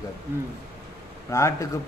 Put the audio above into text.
நாட்டுக்கு.